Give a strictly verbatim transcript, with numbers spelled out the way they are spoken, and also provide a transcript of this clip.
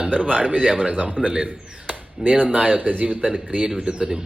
అందరూ వాడి మీద చేయమని నాకు సంబంధం లేదు. నేను నా యొక్క జీవితాన్ని క్రియేటివిటీతో.